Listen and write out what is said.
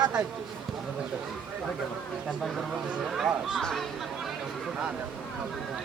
তাই তো।